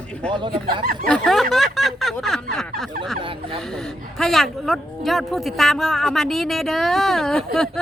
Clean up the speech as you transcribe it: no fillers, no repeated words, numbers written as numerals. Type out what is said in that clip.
บอลดน้ำหนัก ลดน้ำหนัก ลดน้ำหนักครับผม ถ้าอยากลดยอดผู้ติดตามก็เอามานี่แน่เด้อ